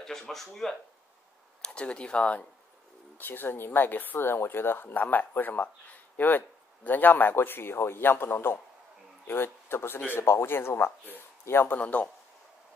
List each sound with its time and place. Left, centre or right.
0.0 s speech: centre
1.6 s speech: centre
3.2 s speech: left